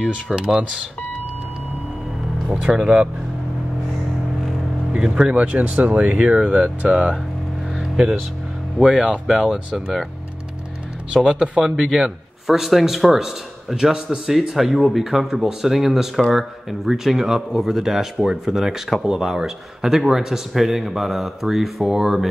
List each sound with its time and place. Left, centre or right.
0.1 s speech: centre
2.5 s speech: centre
4.9 s speech: centre
6.3 s speech: centre
11.1 s speech: centre
11.6 s a man's voice: centre